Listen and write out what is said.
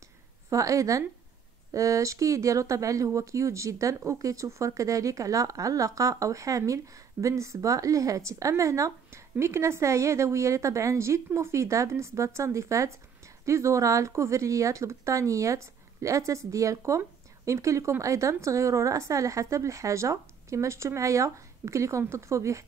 فايضا شكل ديالو طبعا اللي هو cute جدا، وكيتوفر كذلك على علاقة أو حامل بالنسبة للهاتف. اما هنا مكنسة يدوية اللي طبعا جد مفيدة بالنسبة للتنظيفات لي زورال، الكوفرليات، البطانيات، الأثاث ديالكم. ويمكن لكم أيضا تغيروا راسها على حسب الحاجة كما شفتوا معايا، يمكن لكم تنظفوا به.